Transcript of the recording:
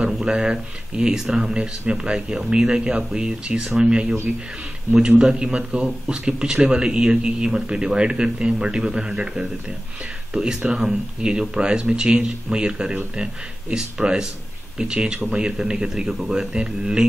Formula है, ये इस तरह हमने इसमें अप्लाई किया। उम्मीद है कि आपको ये चीज़ समझ में आई होगी। मौजूदा कीमत को उसके पिछले वाले ईयर की कीमत पे डिवाइड करते हैं, मल्टीप्लाई बाय 100 कर देते हैं। तो इस तरह हम ये जो प्राइस में चेंज मेजर कर रहे होते हैं, इस प्राइस के चेंज को मेजर करने के तरीके को कहते हैं।